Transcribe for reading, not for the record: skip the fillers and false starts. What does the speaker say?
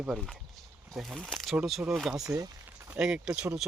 পারি। দেখেন ছোট ছোট গাছে এক একটা ছোট।